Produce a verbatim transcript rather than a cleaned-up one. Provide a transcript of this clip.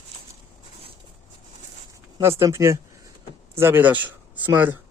Następnie zabierasz smar.